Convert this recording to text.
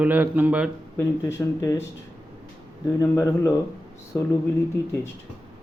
হলো 1 নম্বর penetration test, 2 নম্বর হলো সলুবিলিটি test.